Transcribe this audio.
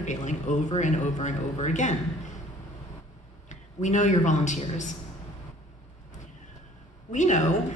Failing over and over and over again. We know you're volunteers. We know.